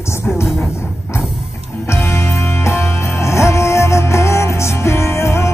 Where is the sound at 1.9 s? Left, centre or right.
Left.